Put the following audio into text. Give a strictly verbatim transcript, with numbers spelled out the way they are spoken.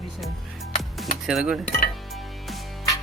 Sira gud.